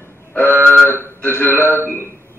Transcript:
Thực sự là.